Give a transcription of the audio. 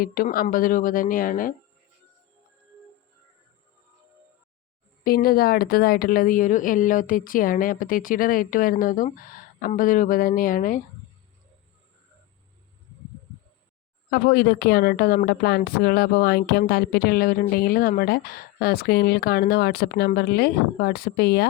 റേറ്റും 50 രൂപ തന്നെയാണ്. പിന്നെ ഇതാ അടുത്തതായിട്ടുള്ളത് ഈ ഒരു യെല്ലോ തെച്ചിയാണ്. അപ്പോൾ തെച്ചിയുടെ റേറ്റ് വരുന്നതും 50 രൂപ തന്നെയാണ്. അപ്പോൾ ഇതൊക്കെയാണ് കേട്ടോ നമ്മുടെ പ്ലാന്റ്സുകൾ. അപ്പോൾ വാങ്ങിക്കാൻ താല്പര്യമുള്ളവരുണ്ടെങ്കിൽ നമ്മുടെ സ്ക്രീനിൽ കാണുന്ന വാട്സപ്പ് നമ്പറിൽ വാട്സപ്പ് ചെയ്യുക.